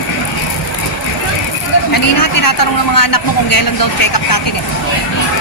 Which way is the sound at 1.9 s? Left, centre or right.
Left.